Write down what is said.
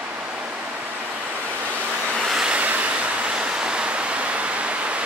(no speech)